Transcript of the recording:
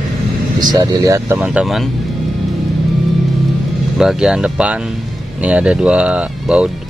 Bisa dilihat teman-teman, bagian depan ini ada dua baut.